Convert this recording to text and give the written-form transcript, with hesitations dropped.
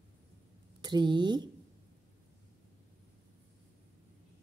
3.